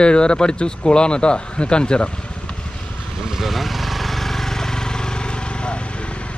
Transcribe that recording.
7 വരെ പഠിച്ച സ്കൂളാണ് കേട്ടോ, കാണിച്ചു തരാം.